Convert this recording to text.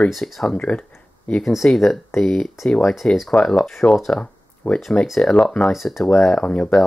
3600, you can see that the TYT is quite a lot shorter, which makes it a lot nicer to wear on your belt.